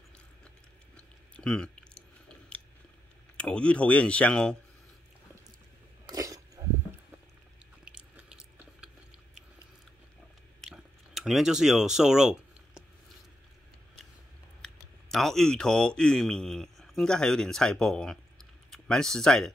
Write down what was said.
哦，芋头也很香哦。里面就是有瘦肉，然后芋头、玉米，应该还有点菜脯哦，蛮实在的。